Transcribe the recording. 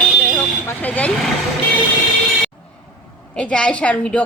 যাই হোক, বাসায় যাই। এই যে আয়সার ভিডিও।